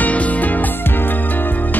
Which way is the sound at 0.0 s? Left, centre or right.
Left.